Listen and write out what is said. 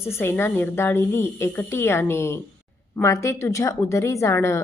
सेना निर्दाळिली एकटियाने. माते तुझ्या उदरी जाण.